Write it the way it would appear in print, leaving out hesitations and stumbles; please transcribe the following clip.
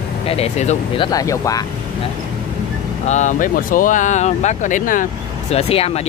Cái để sử dụng thì rất là hiệu quả. Đấy. Với một số bác có đến sửa xe mà.